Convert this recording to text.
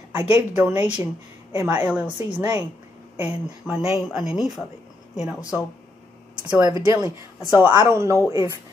I gave the donation in my LLC's name and my name underneath of it, you know. So evidently, so I don't know if